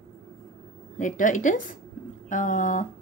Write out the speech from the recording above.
Letter, it is.